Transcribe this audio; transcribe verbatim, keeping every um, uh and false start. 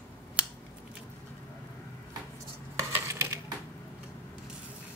(no speech)